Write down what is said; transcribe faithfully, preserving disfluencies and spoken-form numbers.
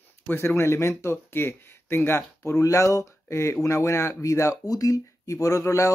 Puede ser un elemento que tenga, por un lado, eh, una buena vida útil y por otro lado